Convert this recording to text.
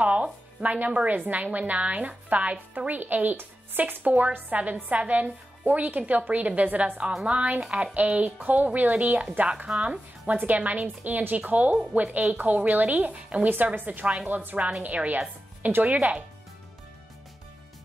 Call. My number is 919-538-6477, or you can feel free to visit us online at acolerealty.com. Once again, my name's Angie Cole with A. Cole Realty, and we service the Triangle and surrounding areas. Enjoy your day.